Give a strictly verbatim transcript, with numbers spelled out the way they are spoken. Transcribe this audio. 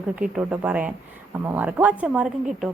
കിട്ടും കേട്ടോ പറയാൻ. അമ്മമാർക്കും അച്ഛന്മാർക്കും കിട്ടും.